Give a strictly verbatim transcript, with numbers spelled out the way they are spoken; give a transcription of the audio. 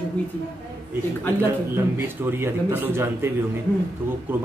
हुई थी। एक, एक अल्लाह की लंबी स्टोरी अधिकतर लोग जानते भी होंगे, तो वो।